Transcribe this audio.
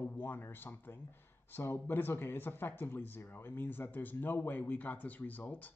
1 or something. So, but it's okay, it's effectively 0. It means that there's no way we got this result.